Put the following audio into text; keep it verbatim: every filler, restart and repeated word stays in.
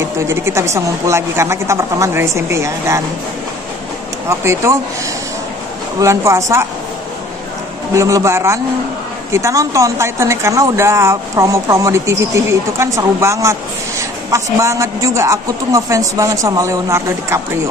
Gitu. Jadi kita bisa ngumpul lagi karena kita berteman dari S M P ya. Dan waktu itu bulan puasa belum lebaran kita nonton Titanic karena udah promo-promo di T V-T V itu kan seru banget. Pas banget juga aku tuh ngefans banget sama Leonardo DiCaprio.